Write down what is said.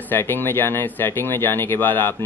Setting में जाना है। सेटिंग में जाने के बाद आपने